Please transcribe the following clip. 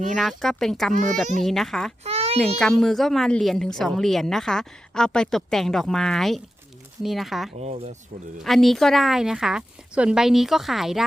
นี้นะก็เป็นกำมือแบบนี้นะคะหนึ่งกำมือก็ประมาณเหรียญถึง2เหรียญนะคะ เอาไปตกแต่งดอกไม้ นี่นะคะ Oh, that's what it is. อันนี้ก็ได้นะคะ ส่วนใบนี้ก็ขายได้